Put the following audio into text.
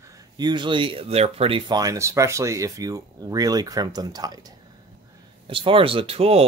Usually they're pretty fine, especially if you really crimp them tight. As far as the tool